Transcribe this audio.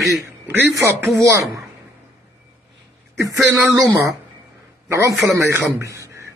Rifa pouvoir ma. I fe nan luma naxan falama i xanbi.